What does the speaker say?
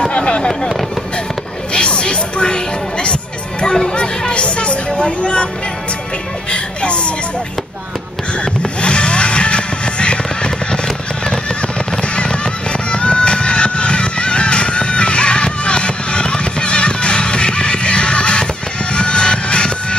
This is brave, this is bruised, this is who I'm meant to be, this is me.